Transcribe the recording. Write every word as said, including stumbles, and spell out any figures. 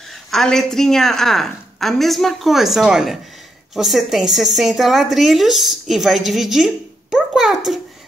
A letrinha A, a mesma coisa, olha. Você tem sessenta ladrilhos e vai dividir por quatro.